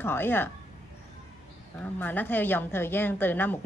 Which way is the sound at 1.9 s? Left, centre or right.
Centre.